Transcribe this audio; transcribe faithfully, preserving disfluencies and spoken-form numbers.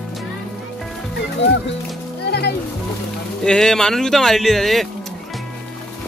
এ হে মানুষ গুতা মারিলি রে।